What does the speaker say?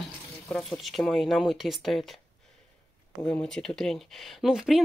Красоточки мои намытые стоят. Вымыть эту дрянь. Ну, в принципе.